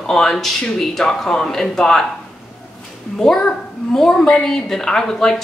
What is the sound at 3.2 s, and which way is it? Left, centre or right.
A child's voice, centre.